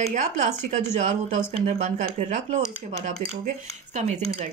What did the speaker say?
या प्लास्टिक का जो जार होता है उसके अंदर बंद करके रख लो और उसके बाद आप देखोगे इसका अमेजिंग रिजल्ट।